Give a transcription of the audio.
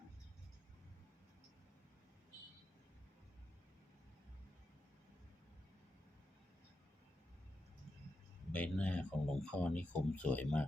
ใบหน้าของหลวงพ่อนี่คมสวยมาก